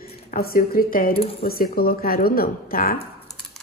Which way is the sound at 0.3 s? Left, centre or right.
Left.